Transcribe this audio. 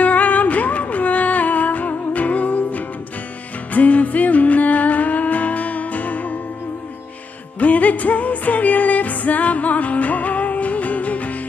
Round and round. Do you feel now? With a taste of your lips, I'm on a ride.